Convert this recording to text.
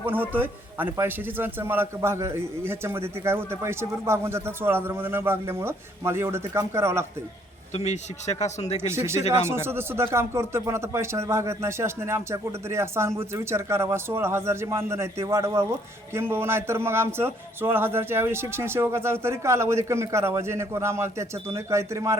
पण होतोय आणि पैशाची चणचण मला भाग ह्याच्यामध्ये ते काय होतं, पैसे पण भागून जातात. 16,000मध्ये न भागल्यामुळं मला एवढं ते काम करावं लागतंय. तुम्ही शिक्षक असून देखील शेतीचे काम शिक्षक असून सुद्धा सुद्धा काम करतोय, पण आता पैशामध्ये भागत नाही. शासनाने आमच्या कुठेतरी या सहानुभूतीचा विचार करावा. 16,000 जे मानधन आहे ते वाढवावं किंबहुना नाही तर मग आमचं 16,000च्या ऐवजी शिक्षण सेवकाचा तरी कालावधी कमी करावा, जेणेकरून आम्हाला त्याच्यातून काहीतरी मार्ग.